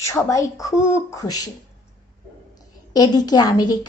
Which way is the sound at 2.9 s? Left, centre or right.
Centre.